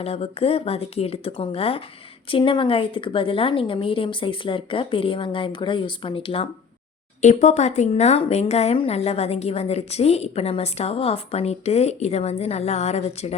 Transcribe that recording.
அளவுக்கு வதக்கி எடுத்துக்கோங்க. சின்ன வெங்காயத்துக்கு பதிலாக நீங்கள் மீடியம் சைஸில் இருக்க பெரிய வெங்காயம் கூட யூஸ் பண்ணிக்கலாம். இப்போ பார்த்திங்கன்னா வெங்காயம் நல்லா வதங்கி வந்துருச்சு. இப்போ நம்ம ஸ்டவ் ஆஃப் பண்ணிவிட்டு இதை வந்து நல்லா ஆற வச்சிட.